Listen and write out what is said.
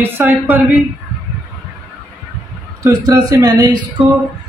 इस साइड पर भी। तो इस तरह से मैंने इसको